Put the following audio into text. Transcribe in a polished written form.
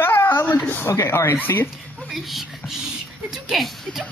Ah, look at okay, all right, see you. Okay, shh, shh. It's okay. It's okay.